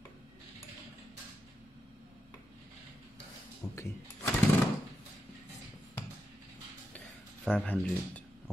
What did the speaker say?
Okay. 500.